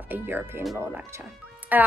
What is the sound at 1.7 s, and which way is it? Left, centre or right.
Speech, right.